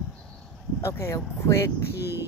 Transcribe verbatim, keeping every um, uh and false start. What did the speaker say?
Okay, a quick pee.